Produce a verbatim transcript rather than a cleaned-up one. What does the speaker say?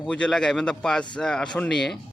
উপজেলা গাইবান্ধা পাঁচ আহ, আসন নিয়ে।